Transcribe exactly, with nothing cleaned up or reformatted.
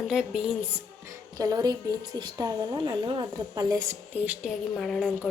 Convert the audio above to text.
ಅಂದರೆ ಬೀನ್ಸ್, ಕೆಲವ್ರಿಗೆ ಬೀನ್ಸ್ ಇಷ್ಟ ಆಗಲ್ಲ. ನಾನು ಅದ್ರ ಪಲ್ಯ ಟೇಸ್ಟಿಯಾಗಿ ಮಾಡೋಣ ಅಂದ್ಕೊಂಡು.